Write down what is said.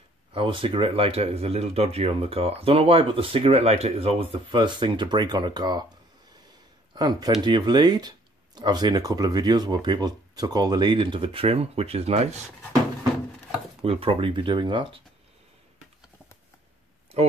Our cigarette lighter is a little dodgy on the car. I don't know why, but the cigarette lighter is always the first thing to break on a car. And plenty of lead. I've seen a couple of videos where people took all the lead into the trim, which is nice. We'll probably be doing that. Oh,